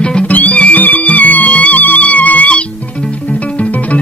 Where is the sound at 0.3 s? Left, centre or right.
Left.